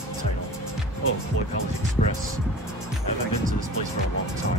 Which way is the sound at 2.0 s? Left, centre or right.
Left.